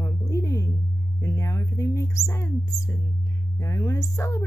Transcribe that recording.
I'm bleeding, and now everything makes sense, and now I want to celebrate.